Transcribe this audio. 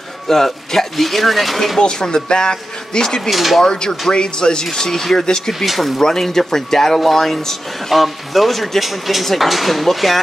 The internet cables from the back. These could be larger grades, as you see here. This could be from running different data lines. Those are different things that you can look at.